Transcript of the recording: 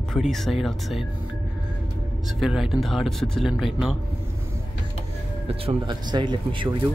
Pretty sight outside. So we're right in the heart of Switzerland right now. That's from the other side. Let me show you.